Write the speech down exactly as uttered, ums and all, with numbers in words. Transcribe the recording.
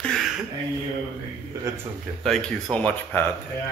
Thank you, thank you. It's okay. Thank you so much, Pat. Yeah.